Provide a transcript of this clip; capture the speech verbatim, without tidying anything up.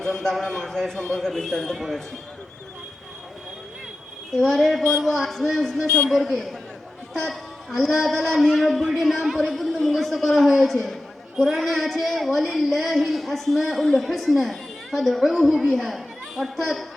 পর্যন্ত আমরা মাসাইল সম্পর্কে বিস্তারিত পড়েছি। এবারের পর্ব আসমা হুসনা সম্পর্কে, অর্থাৎ আল্লাহ তাআলার নিরানব্বইটি নাম পরিপূর্ণ মুখস্থ করা হয়েছে। কোরআনে আছে ওয়ালিল্লাহিল আসমাউল হুসনা ফাদউহু বিহা, অর্থাৎ।